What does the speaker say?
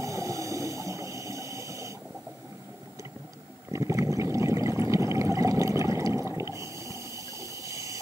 (no speech)